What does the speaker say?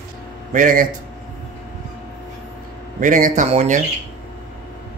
Miren esto. Miren esta moña.